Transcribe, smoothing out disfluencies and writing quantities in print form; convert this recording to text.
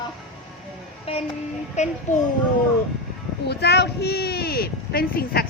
เป็นปู่เจ้าที่เป็นสิ่งศักดิ์